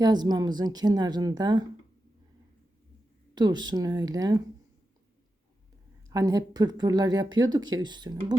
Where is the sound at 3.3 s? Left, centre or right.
Centre.